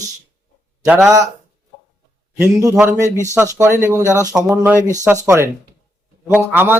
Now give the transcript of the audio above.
যারা হিন্দু ধর্মে বিশ্বাস করেন এবং যারা সমন্বয়ে বিশ্বাস করেন এবং আমার।